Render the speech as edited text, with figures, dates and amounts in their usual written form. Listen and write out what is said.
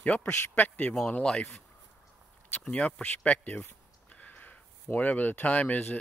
Your perspective on life and your perspective, whatever the time is